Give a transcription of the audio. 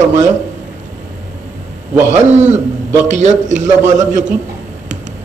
फरमाया वहल बक़ियत इल्ला मा लम यकुन।